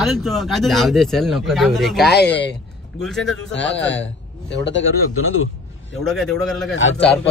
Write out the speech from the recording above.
चालेल, काहीतरी. जाऊ दे, चल, नको देऊ रे, काय आहे? गुलशनच्या ज्यूस. हा, तेवढं तर करू शकतो ना तू. तेवढं काय, तेवढं करायला काय? आज चार.